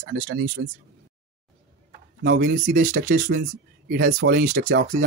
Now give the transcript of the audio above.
Understanding, students? Now when you see the structure, students, it has following structure: oxygen.